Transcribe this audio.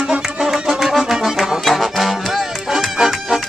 (no speech)